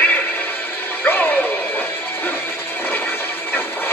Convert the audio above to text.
Go!